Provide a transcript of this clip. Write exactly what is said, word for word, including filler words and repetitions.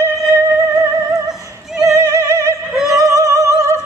Give proof.